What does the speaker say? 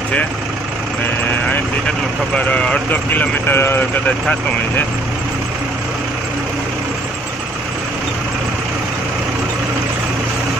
છે ને અહીંથી કેટલું ખબર, અડધો કિલોમીટર કદાચ થતું હોય છે.